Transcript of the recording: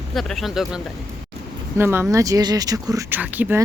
Zapraszam do oglądania. No mam nadzieję, że jeszcze kurczaki będą.